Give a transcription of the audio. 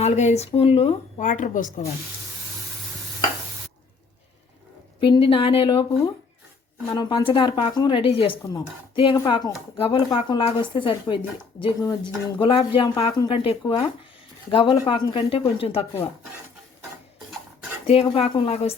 4-5 స్పూన్లు వాటర్ పోసుకోవాలి. పిండి నానేలోపు మనం పంచదార పాకం రెడీ చేసుకుందాం. తీగ పాకం, గవ్వల పాకం లాగా వస్తే సరిపోయింది. గులాబ్ జామ్ పాకం కంటే ఎక్కువ, గవ్వల పాకం కంటే కొంచెం తక్కువ. తీగ పాకం లాగా వస్తే.